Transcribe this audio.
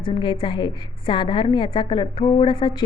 भाजून घ्यायचा आहे. साधारण याचा कलर थोडासा.